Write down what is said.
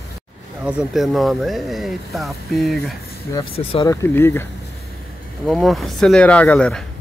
As antenonas. Eita, pega. Meu acessório que liga. Então vamos acelerar, galera.